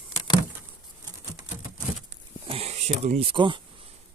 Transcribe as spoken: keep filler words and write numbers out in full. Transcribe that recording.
Siedzą nisko.